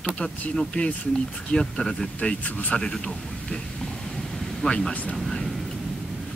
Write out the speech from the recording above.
人たちのペースに付き合ったら絶対潰されると思ってはいました。はい。